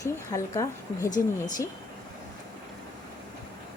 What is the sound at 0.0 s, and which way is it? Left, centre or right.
Speech, centre.